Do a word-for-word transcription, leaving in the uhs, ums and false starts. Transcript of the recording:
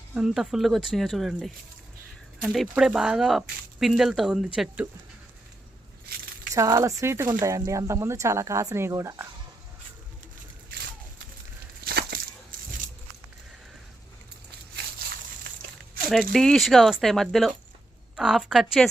ఎంత ఫుల్గా వచ్చినాయో చూడండి. అంటే ఇప్పుడే బాగా పిందెలతో ఉంది చెట్టు. చాలా స్వీట్గా ఉంటాయండి. అంతకుముందు చాలా కాసినాయి కూడా. రెడ్డిష్గా వస్తాయి మధ్యలో. హాఫ్ కట్ చేసి.